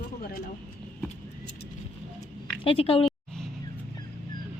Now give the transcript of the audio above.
त्याची कवळी.